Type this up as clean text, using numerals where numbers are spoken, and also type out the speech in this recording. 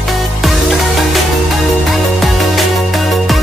(no speech)